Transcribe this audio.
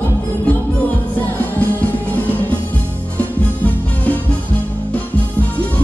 คือของดวงใจ